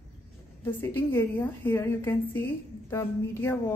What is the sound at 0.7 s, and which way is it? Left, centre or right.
A woman's voice, centre.